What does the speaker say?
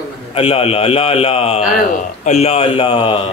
अल्लाह अल्लाह अल्लाह अल्लाह अल्लाह अल्लाह।